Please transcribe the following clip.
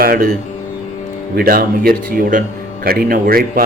விடாமுயற்சியுடன் கடின உழைப்பால்.